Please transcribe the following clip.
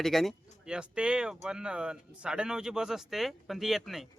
ठिकाणी? असते, पण 9:30ची बस असते, पण ती येत नाही.